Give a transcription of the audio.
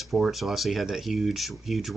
Support. So obviously he had that huge, huge.